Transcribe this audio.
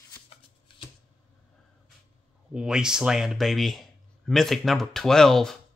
Wasteland, baby. Mythic number 12.